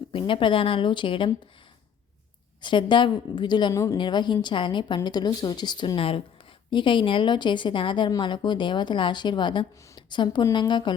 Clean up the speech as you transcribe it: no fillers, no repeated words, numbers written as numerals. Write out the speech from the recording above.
పిండ ప్రదానాలు చేయడం, శ్రద్ధా విధులను నిర్వహించాలని పండితులు సూచిస్తున్నారు. ఇక ఈ నెలలో చేసే దాన ధర్మాలకు దేవతల ఆశీర్వాదం సంపూర్ణంగా.